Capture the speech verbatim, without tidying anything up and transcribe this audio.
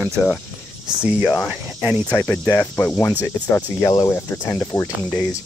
To see uh, any type of death, but once it, it starts to yellow after ten to fourteen days.